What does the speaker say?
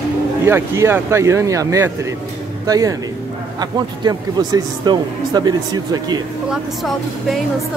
E aqui a Tayane Ametre. Tayane, há quanto tempo que vocês estão estabelecidos aqui? Olá pessoal, tudo bem? Nós